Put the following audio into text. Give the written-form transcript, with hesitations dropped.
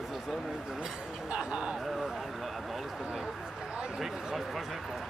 Ja, hat alles perfekt. Perfekt, kannst du fast nicht machen.